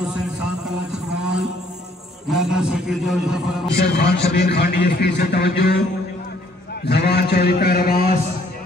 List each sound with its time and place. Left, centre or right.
2.2 s a man's voice: centre
3.7 s a man's voice: left
6.8 s a man's voice: left